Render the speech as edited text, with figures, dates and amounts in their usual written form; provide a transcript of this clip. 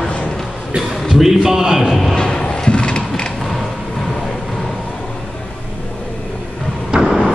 3-5.